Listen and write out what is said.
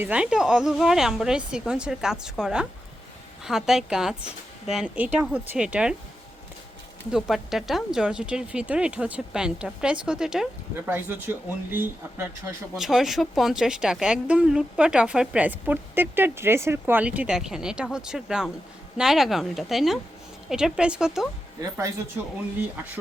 ডিজাইনটা all over embroidery সিকোয়েন্সের কাজ করা, হাতায় কাজ। দেন এটা হচ্ছে এটার দোপাট্টাটা জর্জেটের ভিতরে, এটা হচ্ছে প্যান্টটা। প্রাইস কত এটার? এটার প্রাইস হচ্ছে অনলি আপনার 650। 650 টাকা, একদম লুটপাট অফার প্রাইস। প্রত্যেকটা ড্রেসের কোয়ালিটি দেখেন। এটা হচ্ছে গাউন, নায়রা গাউন এটা, তাই না? এটার প্রাইস কত? এটার প্রাইস হচ্ছে অনলি 800।